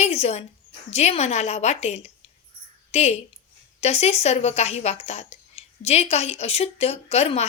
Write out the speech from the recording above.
जण जे मनाला वाटेल ते तसे सर्व काही वागतात. जे काही अशुद्ध कर्म.